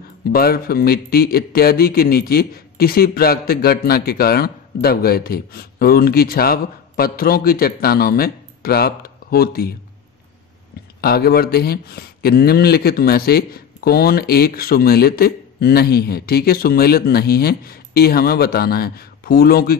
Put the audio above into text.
बर्फ, मिट्टी इत्यादि के नीचे किसी प्राकृतिक घटना के कारण दब गए थे और उनकी छाप पत्थरों की चट्टानों में प्राप्त होती है। आगे बढ़ते हैं कि निम्नलिखित में से कौन एक सुमेलित नहीं है। ठीक है, सुमेलित नहीं है ये हमें बताना है। फूलों की।